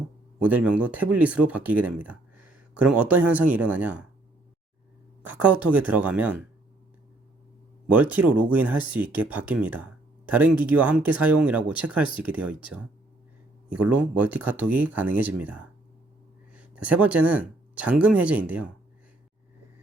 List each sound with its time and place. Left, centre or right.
0.4 s speech: centre
5.2 s speech: centre
7.9 s speech: centre
13.9 s speech: centre